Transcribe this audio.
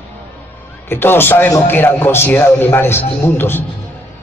Que todos sabemos que eran considerados animales inmundos.